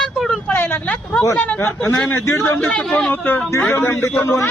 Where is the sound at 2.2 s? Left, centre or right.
Left.